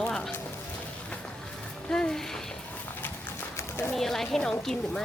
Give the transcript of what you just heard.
อ่ะ เฮ้ย จะมีอะไรให้น้องกินหรือไม่